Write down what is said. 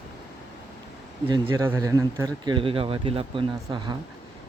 जंजिरा झाल्यानंतर केळवे गावातील आपण असा हा.